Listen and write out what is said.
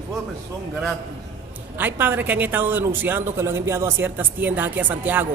Uniformes son gratis. Hay padres que han estado denunciando que lo han enviado a ciertas tiendas aquí a Santiago.